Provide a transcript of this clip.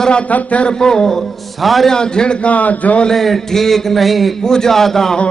ذرا تھتھر پو، ساریاں جھݨکاں جھولے ٹھیک نہیں، کجھ آہداں ہݨ۔